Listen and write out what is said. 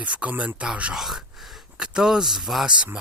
W komentarzach. Kto z Was ma